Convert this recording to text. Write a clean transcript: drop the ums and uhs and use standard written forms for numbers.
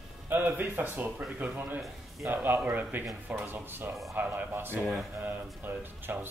V Festival, pretty good, wasn't it? Yeah. That were a big one for us, obviously, that were a highlight of our summer. Yeah. Played Channel